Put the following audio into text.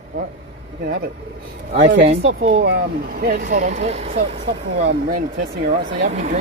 All right, you can have it. I can. Just stop for, yeah, just hold on to it. Stop for random testing, all right? So you haven't been drinking.